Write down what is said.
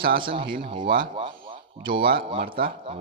શાસનહીન જોવા મળતા.